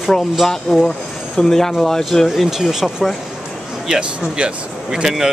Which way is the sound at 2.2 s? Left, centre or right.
Centre.